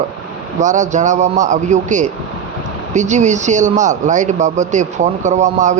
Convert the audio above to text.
દ્વારા જણાવવામાં આવ્યું કે પીજીવીસીએલમાં લાઇટ બાબતે ફોન કરવામાં આવે.